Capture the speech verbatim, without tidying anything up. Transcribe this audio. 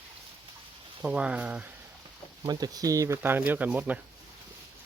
เพราะว่า มันจะขี่ไปทางเดียวกันหมดนะ